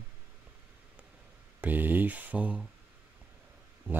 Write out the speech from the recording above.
Peaceful.